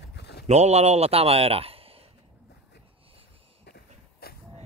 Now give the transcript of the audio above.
0-0 tämä erä.